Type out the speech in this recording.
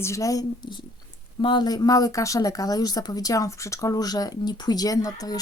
Źle. Mały, mały kaszelek, ale już zapowiedziałam w przedszkolu, że nie pójdzie, no to już.